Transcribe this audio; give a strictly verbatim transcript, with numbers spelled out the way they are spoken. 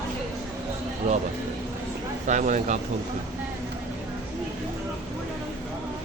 들어와 봤어요. 사이먼 앤 가펑클.